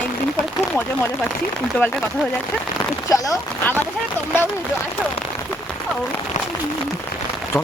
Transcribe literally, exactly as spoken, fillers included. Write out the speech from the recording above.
একদিন পরে খুব মজা মজা পাচ্ছি, উল্টো পাল্টা কথা হয়ে যাচ্ছে। তো চলো আমাদের সাথে তোমরাও আসো।